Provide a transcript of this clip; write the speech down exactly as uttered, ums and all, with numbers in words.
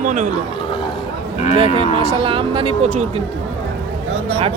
মনে হলো। দেখেন মাশাআল্লাহ, আমদানি প্রচুর কিন্তু।